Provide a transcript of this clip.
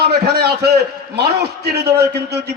এখানে আছে, মানুষ চিরজনের কিন্তু।